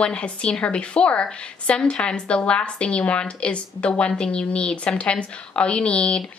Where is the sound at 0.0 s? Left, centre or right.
Left.